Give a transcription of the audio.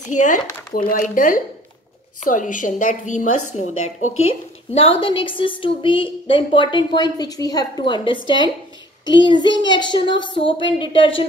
Here colloidal solution, that we must know that. Okay, now the next is to be the important point which we have to understand. Cleansing action of soap and detergent.